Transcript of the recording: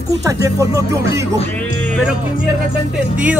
Escucha, Jeffo, no te obligo. Pero qué mierda te ha entendido.